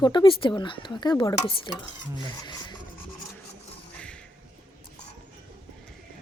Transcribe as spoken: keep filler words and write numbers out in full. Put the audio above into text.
ছোটো পিস দেবো না তোমাকে, বড় পিসই দেবো।